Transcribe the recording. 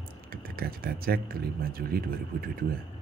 Ketika kita cek 5 Juli 2022.